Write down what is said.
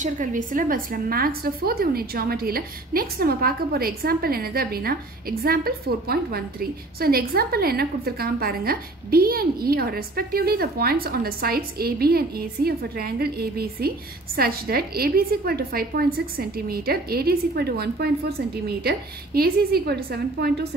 கல்வி சிலபஸில் மேக்ஸில் ஃபோர்த் யூனிட் ஜியாமெட்ரியில் நெக்ஸ்ட் நம்ம பார்க்க போகிற எக்ஸாம்பிள் என்னது அப்படின்னா எக்ஸாம்பிள் 4.13. ஸோ இந்த எக்ஸாம்பிள் என்ன கொடுத்துருக்காங்க பாருங்க. D and E are respectively the points on the sides AB and AC of a triangle ABC such that AB is equal to 5.6 cm, AD is equal to 1.4 cm, AC is equal to 7.2.